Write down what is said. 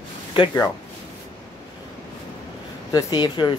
Good girl. To see if she